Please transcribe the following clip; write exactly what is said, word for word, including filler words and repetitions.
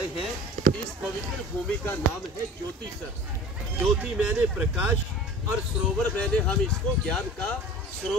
हैं। इस पवित्र भूमि का नाम है ज्योतिसर। ज्योति मैंने प्रकाश और सरोवर मैंने हम इसको ज्ञान का सरोवर।